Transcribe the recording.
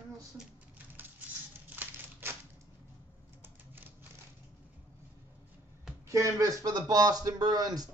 Canvas for the Boston Bruins,